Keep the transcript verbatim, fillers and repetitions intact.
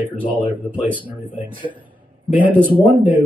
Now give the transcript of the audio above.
Stickers all over the place and everything. They had this one note.